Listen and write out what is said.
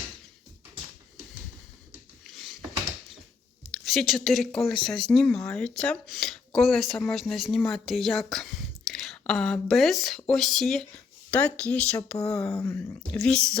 Всі чотири колеса знімаються. Колеса можна знімати як без осі, так і щоб вісь.